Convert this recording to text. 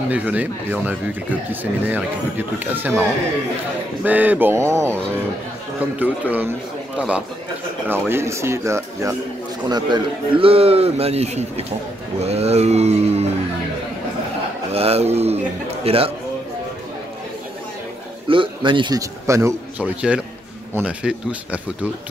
Déjeuner et on a vu quelques petits séminaires et quelques petits trucs assez marrants. Mais bon, comme tout, ça va. Alors vous voyez ici, là, il y a ce qu'on appelle le magnifique écran. Waouh! Waouh! Et là, le magnifique panneau sur lequel on a fait tous la photo.